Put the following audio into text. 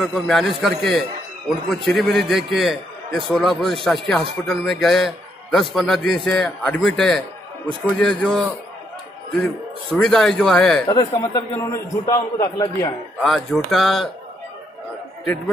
को मैनेज करके उनको चिरीमिरी दे के ये सोलापुर शासकीय हॉस्पिटल में गए, 10-15 दिन से एडमिट है। उसको ये जो सुविधा है जो है। दादा, इसका मतलब कि उन्होंने झूठा उनको दाखिला दिया है। हाँ, झूठा ट्रीटमेंट।